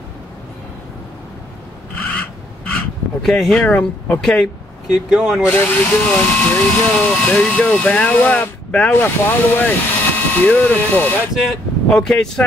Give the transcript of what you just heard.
Okay, hear him. Okay. Keep going, whatever you're doing. There you go. There you go. Bow up. Bow up all the way. Beautiful. That's it. Okay,